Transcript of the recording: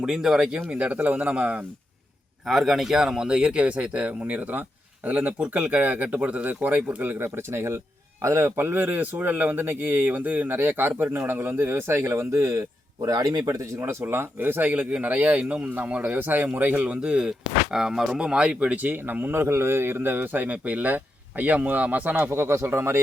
முடிந்த வரைக்கும் இந்த இடத்துல வந்து நம்ம ஆர்கானிக்காக நம்ம வந்து இயற்கை விவசாயத்தை முன்னிறுத்துறோம். அதில் இந்த புற்கள் கட்டுப்படுத்துறது, கோரை புற்கள் இருக்கிற பிரச்சனைகள், அதில் பல்வேறு சூழலில் வந்து இன்றைக்கி வந்து நிறைய கார்ப்பரேட் நிறுவனங்கள் வந்து விவசாயிகளை வந்து ஒரு அடிமைப்படுத்திச்சுன்னு கூட சொல்லலாம். விவசாயிகளுக்கு நிறைய இன்னும் நம்மளோட விவசாய முறைகள் வந்து ரொம்ப மாறி போயிடுச்சு. நம் முன்னோர்கள் இருந்த விவசாய அமைப்பு இல்லை. ஐயா மசானா ஃபுகோக்கா சொல்கிற மாதிரி.